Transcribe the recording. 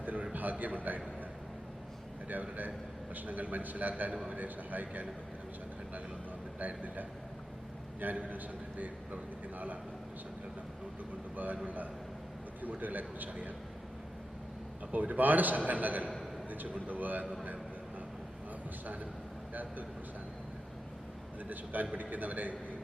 ഒരു ഭാഗ്യമുണ്ടായിട്ടില്ല. കാര്യം അവരുടെ പ്രശ്നങ്ങൾ മനസ്സിലാക്കാനും അവരെ സഹായിക്കാനും അത്തരം സംഘടനകളൊന്നും അന്നുണ്ടായിരുന്നില്ല. ഞാനൊരു സംഘടനയിൽ പ്രവർത്തിക്കുന്ന ആളാണ്. ഒരു സംഘടന മുന്നോട്ട് കൊണ്ടുപോകാനുള്ള ബുദ്ധിമുട്ടുകളെക്കുറിച്ചറിയാം. അപ്പോൾ ഒരുപാട് സംഘടനകൾ ഒന്നിച്ചു കൊണ്ടുപോകുക എന്ന് പറയുന്നത് ആ പ്രസ്ഥാനം വല്ലാത്തൊരു പ്രസ്ഥാനം. അതിന്റെ ചുക്കാൻ പിടിക്കുന്നവരെ.